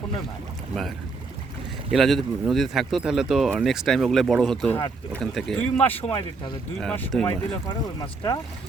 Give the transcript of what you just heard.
মার। মার। এরা যদি নদীতে থাকতো তাহলে তো নেক্সট টাইম ওগুলো বড় হতো ওখান থেকে। 2 মাস সময় দিতে হবে, 2 মাস সময় দিলে পরে ওই মাছটা।